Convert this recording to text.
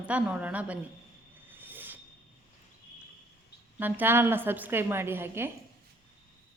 ಅಂತ ನೋಡೋಣ ಬನ್ನಿ. ನಮ್ಮ ಚಾನಲ್ನ ಸಬ್ಸ್ಕ್ರೈಬ್ ಮಾಡಿ ಹಾಗೆ.